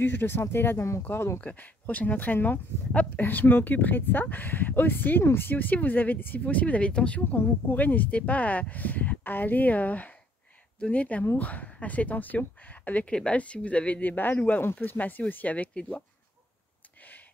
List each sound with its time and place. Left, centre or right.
0.0 s speech: left
1.4 s speech: left
7.2 s speech: left